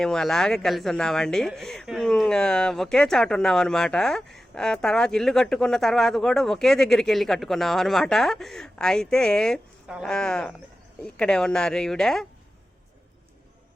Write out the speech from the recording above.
మేము అలాగే కలిసి ఉన్నామండి. ఒకే చాటు ఉన్నాం అనమాట. తర్వాత ఇల్లు కట్టుకున్న తర్వాత కూడా ఒకే దగ్గరికి వెళ్ళి కట్టుకున్నాం అనమాట. అయితే ఇక్కడే ఉన్నారు ఈవిడ.